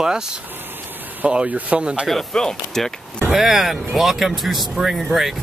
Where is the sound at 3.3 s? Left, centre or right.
Centre.